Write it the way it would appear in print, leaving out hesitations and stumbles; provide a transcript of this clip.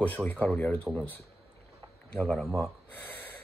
消費カロリーあると思うんですよ。だからまあ。